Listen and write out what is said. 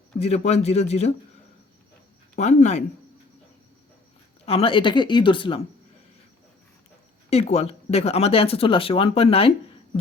0.0019। আমরা এটাকে ই ধরছিলাম, ইকুয়াল। দেখো, আমাদের অ্যান্সার চলে আসছে 1.9।